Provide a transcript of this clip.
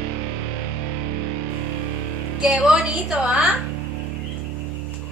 Qué bonito, ¿ah?